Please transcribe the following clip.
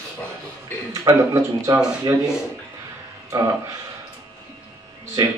A natna chungchangah hianin.